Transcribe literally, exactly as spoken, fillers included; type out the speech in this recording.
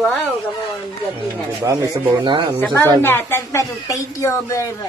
Wow, come on. Mm, diba? May sabaw na. Ano masasabi? Sabaw na. Thank you very much.